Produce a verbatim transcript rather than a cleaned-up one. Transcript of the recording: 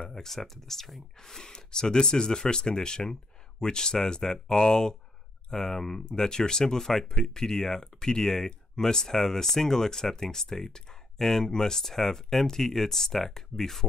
Accepted the string. So this is the first condition, which says that all um, that your simplified P D A, P D A must have a single accepting state and must have empty its stack before.